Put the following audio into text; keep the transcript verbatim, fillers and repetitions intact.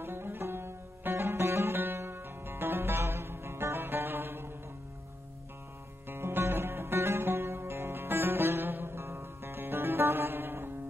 (no speech)